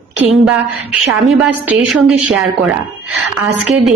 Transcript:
কিংবা স্বামী বা স্ত্রীর সঙ্গে শেয়ার করা। আজকের দিন।